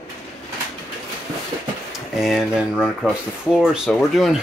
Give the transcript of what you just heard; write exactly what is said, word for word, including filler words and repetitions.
And then run across the floor. So we're doing